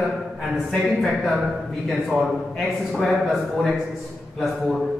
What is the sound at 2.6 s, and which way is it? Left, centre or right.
A man's voice, centre.